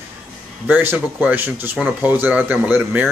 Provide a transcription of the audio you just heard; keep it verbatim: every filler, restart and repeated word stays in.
Very simple question. Just wanna pose it out there. I'm gonna let it marinate.